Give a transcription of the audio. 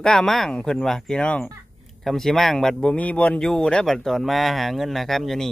ກ້າມ້າງເພິ່ນວ່າພີ່ນ້ອງ ຄຳຊິມ້າງບັດບໍ່ມີບ່ອນຢູ່ແລ້ວ ບັດຕອນມາຫາເງິນຫາຄຳຢູ່ນີ້.